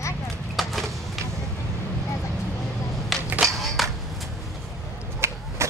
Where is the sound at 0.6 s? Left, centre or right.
Centre.